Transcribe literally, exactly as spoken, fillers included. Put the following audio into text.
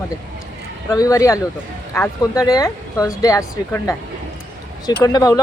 मध्ये रविवारी आलो होतो. आज कोणता डे आहे? थर्सडे. आज श्रीखंड आहे. श्रीखंड भाऊला.